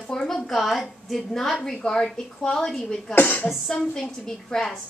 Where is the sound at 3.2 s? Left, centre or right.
Left.